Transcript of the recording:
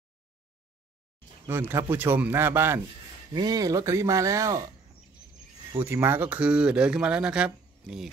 นู่นครับผู้ชมหน้าบ้าน นี่รถคันนี้มาแล้ว ผู้ที่มาก็คือเดินขึ้นมาแล้วนะครับ นี่